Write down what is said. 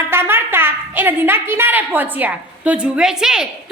મારતા મારતા એ નદીના કિનારે પહોંચ્યા તો જુએ છે.